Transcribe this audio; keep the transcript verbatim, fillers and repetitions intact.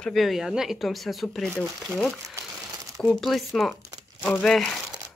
Napravio jedna i to mi sad super ide u prilog. Kupili smo ove.